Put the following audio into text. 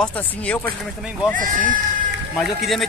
Gosta assim, eu particularmente também gosto assim. Mas eu queria meter